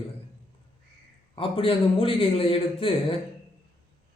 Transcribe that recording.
அப்படி அந்த மூலிகைகளை எடுத்து.